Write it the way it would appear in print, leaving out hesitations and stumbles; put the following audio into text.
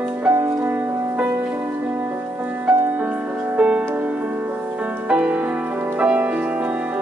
(no speech)